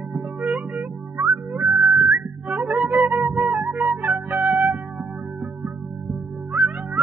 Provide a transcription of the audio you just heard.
(no speech)